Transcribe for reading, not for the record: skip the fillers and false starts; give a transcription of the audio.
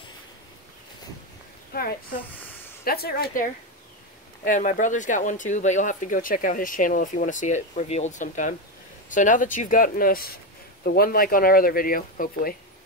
Alright, so that's it right there. And my brother's got one too, but you'll have to go check out his channel if you want to see it revealed sometime. So now that you've gotten us the one like on our other video, hopefully.